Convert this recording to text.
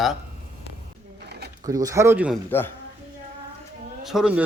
그리고 살오징어입니다.